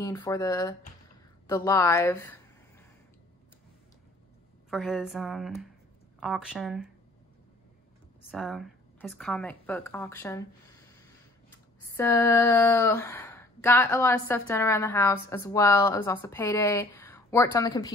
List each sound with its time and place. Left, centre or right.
0.0 s speech: centre
4.6 s speech: centre
8.3 s speech: centre
12.0 s speech: centre